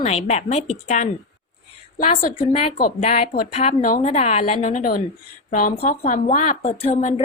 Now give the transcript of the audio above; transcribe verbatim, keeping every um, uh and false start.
ไหนแบบไม่ปิดกั้น ล่าสุดคุณแม่กบได้โพสต์ภาพน้องณดาและน้องณดล พร้อมข้อความว่าเปิดเทอมวัน